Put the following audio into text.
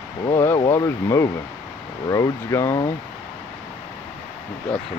Well, that water's moving. The road's gone. We've got some